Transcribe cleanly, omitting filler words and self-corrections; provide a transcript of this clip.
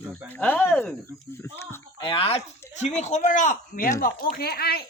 เออ ไอ้อาชีวิตคนบ้านนอก เมียบอกโอเคไอ้